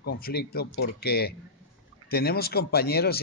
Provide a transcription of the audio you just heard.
Conflicto porque tenemos compañeros.